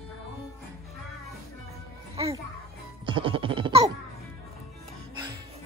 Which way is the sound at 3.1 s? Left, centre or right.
Centre.